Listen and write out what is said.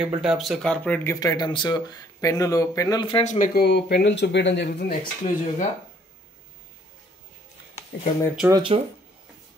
Table tops, corporate gift items, పెన్నులు friends, మీకు పెన్నులు చూపించడం జరుగుతుంది ఎక్స్క్లూజివ్గా. ఇక్కడ మీరు చూడొచ్చు.